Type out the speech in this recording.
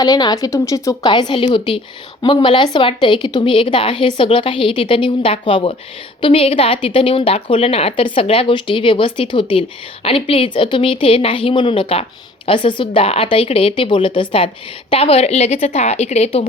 आले ना की तुमची चूक काय झाली होती. मग मला असं वाटतंय की तुम्ही एकदा हे सगळं काही तिथं नेऊन दाखवावं. तुम्ही एकदा तिथं नेऊन दाखवलं ना तर सगळ्या गोष्टी व्यवस्थित होतील आणि प्लीज तुम्ही इथे नाही म्हणू नका, असं सुद्धा आता इकडे ते बोलत असतात. त्यावर लगेच आता इकडे तो.